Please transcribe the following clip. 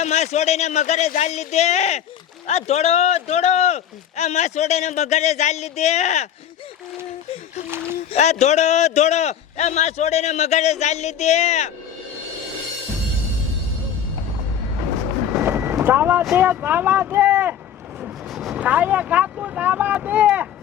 માં છોડીને મગરે જાલ લીધે. આ ધોડો ધોડો, આ માં છોડીને મગરે જાલ લીધે. આ ધોડો ધોડો, આ માં છોડીને મગરે જાલ લીધે. જાવા દે, જાવા દે, કાયે ખાતું જાવા દે.